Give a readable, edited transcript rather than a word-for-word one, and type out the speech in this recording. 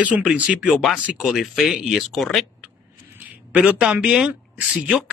Es un principio básico de fe y es correcto. Pero también, si yo